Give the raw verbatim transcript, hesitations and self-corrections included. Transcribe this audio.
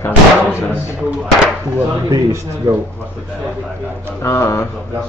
To a beast, go. Aa.